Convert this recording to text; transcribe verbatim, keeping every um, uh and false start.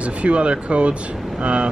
There's a few other codes. Uh,